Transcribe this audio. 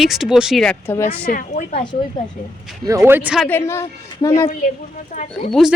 Fixed বসিয়ে রাখতে হবে। ওই পাশে, ওই পাশে, ওই ছাদে না, না না, লেবুর মতো আছে। বুঝতে।